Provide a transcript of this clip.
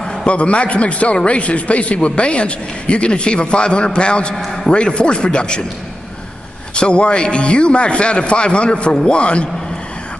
But with maximum acceleration, especially with bands, you can achieve a 500 pounds rate of force production. So why you max out at 500 for one,